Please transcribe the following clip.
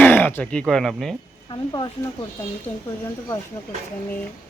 আচ্ছা, কি করেন আপনি? আমি পড়াশোনা করতাম, 10 পর্যন্ত পড়াশোনা করছি আমি।